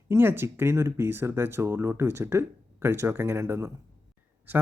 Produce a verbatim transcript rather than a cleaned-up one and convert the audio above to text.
ഇനി ആ ചിക്കനിൽ നിന്ന് ഒരു പീസ് എടുത്ത് ആ ചോറിലോട്ട് വെച്ചിട്ട് കഴിച്ചു നോക്കാം എങ്ങനെയുണ്ടെന്ന്.